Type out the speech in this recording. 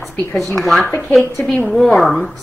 Because you want the cake to be warm.